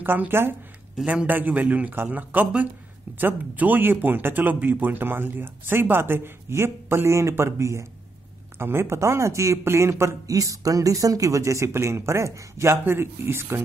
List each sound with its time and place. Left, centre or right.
0.0 s speech: right